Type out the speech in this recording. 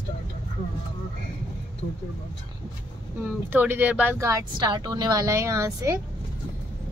थोड़ी देर बाद घाट स्टार्ट होने वाला है यहाँ से।